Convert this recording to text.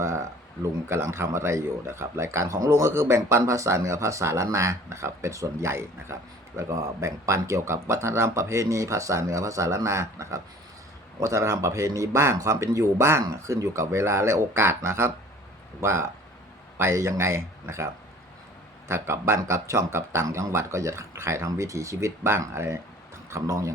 ว่าลุงกำลังทำอะไรอยู่นะครับ รายการของลุงก็คือแบ่งปันภาษาเหนือภาษาล้านนานะครับ เป็นส่วนใหญ่นะครับ แล้วก็แบ่งปันเกี่ยวกับวัฒนธรรมประเพณีภาษาเหนือภาษาล้านนานะครับ วัฒนธรรมประเพณีบ้าง ความเป็นอยู่บ้าง ขึ้นอยู่กับเวลาและโอกาสนะครับ ว่าไปยังไงนะครับ ถ้ากลับบ้านกลับช่องกลับต่างจังหวัดก็จะถ่ายทำวิถีชีวิตบ้างอะไรทำนองอย่าง